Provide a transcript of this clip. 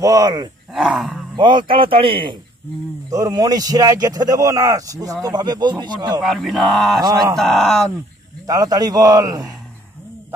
বল বল তাড়াতাড়ি, তোর মণি শিরায় গেঁথে দেবো না সুস্থভাবে বলবি করতে পারবি না শয়তান। তাড়াতাড়ি বল।